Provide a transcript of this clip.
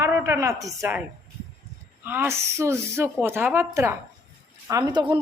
12টা নাতি চাই। আশ্চর্য কথাবার্তা। আমি তখন।